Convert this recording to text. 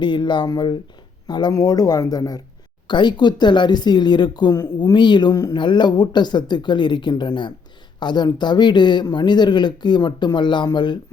இல்லாமல் நலமோடு வாழ்ந்தனர். கைக்குத்தல் அரிசியில் இருக்கும் உமியிலும் நல்ல ஊட்டச்சத்துக்கள் இருக்கின்றன. அதன் தவிடு மனிதர்களுக்கு மட்டுமல்லாமல்.